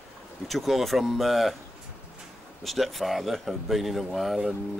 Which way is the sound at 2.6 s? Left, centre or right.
Centre.